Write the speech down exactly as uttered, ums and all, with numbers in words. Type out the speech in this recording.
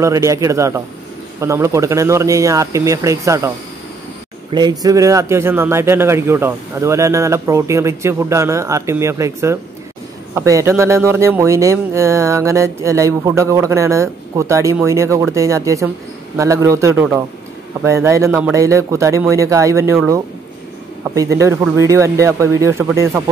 റെഡിയാക്കി എടുത്താ കേട്ടോ. അപ്പോൾ നമ്മൾ കൊടുക്കണമെന്ന് പറഞ്ഞു കഴിഞ്ഞാൽ ആർട്ടിമിയ ഫ്ലേക്സ് ആട്ടോ. ഫ്ലേക്സ് ഇവർ അത്യാവശ്യം നന്നായിട്ട് തന്നെ കഴിക്കും കേട്ടോ. അതുപോലെ തന്നെ നല്ല പ്രോട്ടീൻ റിച്ച് ഫുഡാണ് ആർട്ടിമിയ ഫ്ലേക്സ്. അപ്പോൾ ഏറ്റവും നല്ലതെന്ന് പറഞ്ഞാൽ മൊയിനയും അങ്ങനെ ലൈവ് ഫുഡൊക്കെ കൊടുക്കണതാണ്. കൂത്താടിയും മൊയിനയൊക്കെ കൊടുത്തു കഴിഞ്ഞാൽ അത്യാവശ്യം നല്ല ഗ്രോത്ത് കിട്ടും കേട്ടോ. അപ്പോൾ എന്തായാലും നമ്മുടെ കയ്യിൽ കൂത്താടി മൊയിനൊക്കെ ആയി തന്നെ ഉള്ളൂ. അപ്പോൾ ഇതിന്റെ ഒരു ഫുൾ വീഡിയോ എന്റെ. അപ്പോൾ വീഡിയോ ഇഷ്ടപ്പെട്ട് സപ്പോർട്ട്.